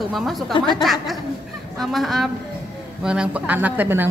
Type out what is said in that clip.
Mama suka maca. Mama menang anak teh menang.